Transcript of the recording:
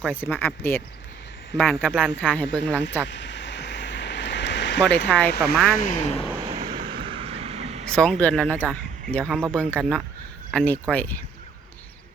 ก้อยสิมาอัปเดต บ้านกับร้านค้าให้เบิ่งหลังจาก บ่ได้ถ่ายประมาณ2 เดือนแล้วนะจ๊ะเดี๋ยวเรามาเบิ่งกันเนาะอันนี้ก้อย